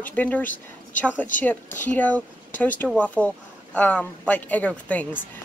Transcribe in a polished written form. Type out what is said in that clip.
Bender's chocolate chip keto toaster waffle, like Eggo things.